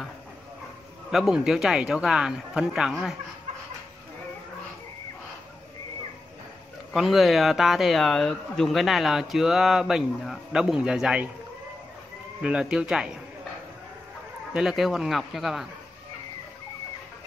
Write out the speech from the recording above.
Đau bụng tiêu chảy cho gà này, phân trắng này. Con người ta thì dùng cái này là chữa bệnh đau bụng dạ dày, rồi là tiêu chảy. Đây là cây hoàn ngọc cho các bạn.